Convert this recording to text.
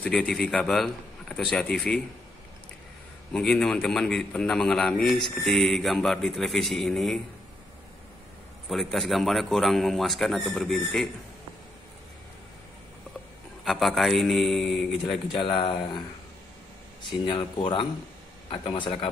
Studio TV kabel atau CATV. Mungkin teman-teman pernah mengalami seperti gambar di televisi ini. Kualitas gambarnya kurang memuaskan atau berbintik. Apakah ini gejala-gejala sinyal kurang atau masalah kabel?